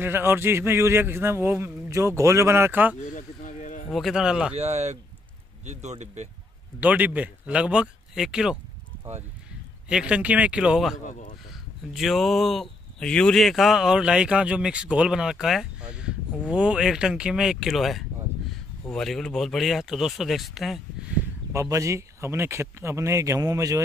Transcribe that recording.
और जी इसमें यूरिया कितना, वो जो घोल जो बना रखा यूरिया कितना वो कितना डाला? यूरिया है जी 2 डिब्बे। 2 डिब्बे, लगभग 1 किलो। हाँ जी, एक टंकी में 1 किलो होगा। जो यूरिया का और डाई का जो मिक्स घोल बना रखा है हाँ जी, वो एक टंकी में 1 किलो है। हाँ जी। वेरी गुड, बहुत बढ़िया। तो दोस्तों देख सकते हैं बाबा जी अपने खेत, अपने गेहूँ में जो है।